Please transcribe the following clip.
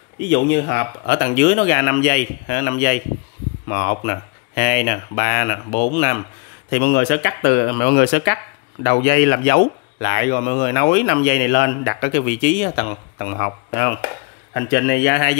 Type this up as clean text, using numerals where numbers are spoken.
Ví dụ như hộp ở tầng dưới nó ra 5 dây, 5 dây, 1 nè, 2 nè, 3 nè, 4, 5, thì mọi người sẽ cắt đầu dây làm dấu lại, rồi mọi người nối 5 giây này lên đặt ở cái vị trí tầng tầng 1, thấy không? Hành trình này ra 2.